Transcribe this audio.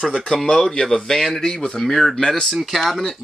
For the commode, you have a vanity with a mirrored medicine cabinet.